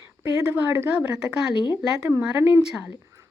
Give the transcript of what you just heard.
పేదవాడుగా బ్రతకాలి, లేకపోతే మరణించాలి.